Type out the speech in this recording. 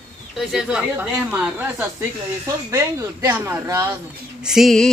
Estoy diciendo Ellos dejan amarrar esa cicla y eso vengo desamarrado. Sí.